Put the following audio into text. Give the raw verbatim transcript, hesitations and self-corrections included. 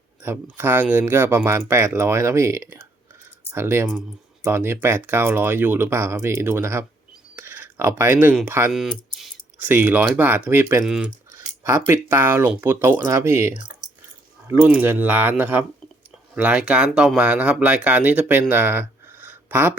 ครับค่าเงินก็ประมาณแปดร้อยนะพี่ พระเลี่ยมตอนนี้แปดเก้าร้อยอยู่หรือเปล่าครับพี่ดูนะครับ เอาไปหนึ่งพัน สี่ร้อยบาทนะพี่เป็นพระปิดตาหลวงปู่โต๊ะนะครับพี่ รุ่นเงินล้านนะครับ รายการต่อมานะครับ รายการนี้จะเป็นอ่า พระ